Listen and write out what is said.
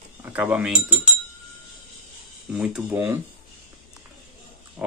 Acabamento muito bom.